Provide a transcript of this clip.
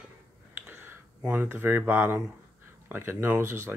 One at the very bottom, like a nose is like.